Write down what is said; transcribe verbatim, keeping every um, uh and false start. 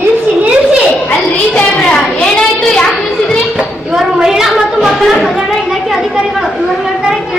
ನಿಲ್ಸಿ, ನಿಲ್ಸಿ. ಅಲ್ರಿ ಸಾಹೇಬ್ರ, ಏನಾಯ್ತು? ಯಾಕೆ ನಿಲ್ಸಿದ್ರಿ? ಇವರು ಮಹಿಳಾ ಮತ್ತು ಮಕ್ಕಳ ಕಲ್ಯಾಣ ಇಲಾಖೆ ಅಧಿಕಾರಿಗಳು. ಇವರು ಹೇಳ್ತಾರೆ.